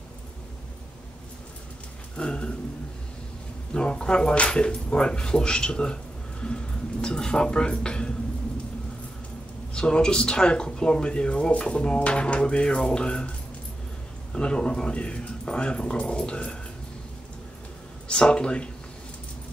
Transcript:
No, I quite like it like flush to the fabric. So I'll just tie a couple on with you. I won't put them all on, I will be here all day. And I don't know about you, but I haven't got all day. Sadly.